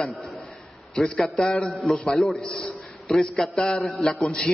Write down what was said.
Rescatar los valores, rescatar la conciencia.